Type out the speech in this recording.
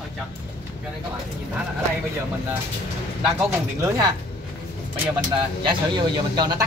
Hơi chật cho nên các bạn sẽ nhìn thấy là ở đây bây giờ mình đang có nguồn điện lưới ha. Bây giờ mình giả sử như bây giờ mình cho nó tắt.